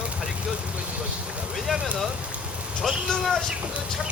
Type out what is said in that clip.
가르쳐 주고 있는 것입니다. 왜냐하면은 전능하신 그